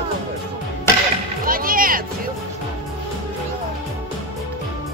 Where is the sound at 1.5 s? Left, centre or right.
Right.